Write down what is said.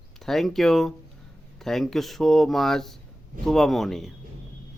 Thank you, thank you so much, Tuba Moni.